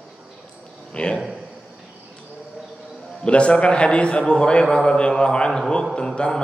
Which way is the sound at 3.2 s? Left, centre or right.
Left.